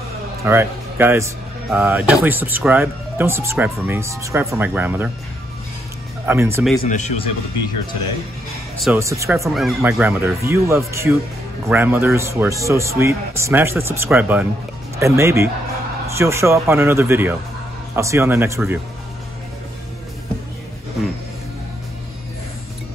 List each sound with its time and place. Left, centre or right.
0.4 s speech: centre
6.2 s speech: centre
6.8 s speech: centre
8.7 s speech: centre